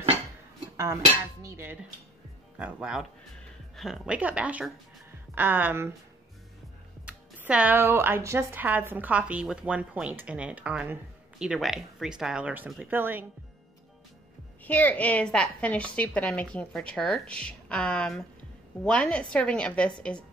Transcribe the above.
As needed. Oh, loud. Wake up, Basher. So I just had some coffee with 1 point in it on either way, Freestyle or Simply Filling. Here is that finished soup that I'm making for church. One serving of this is